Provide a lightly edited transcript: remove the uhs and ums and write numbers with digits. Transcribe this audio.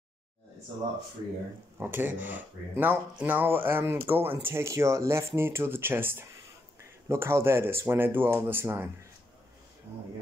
It's a lot freer. Okay. It's a lot freer. Now go and take your left knee to the chest. Look how that is when I do all this line. Oh, yeah.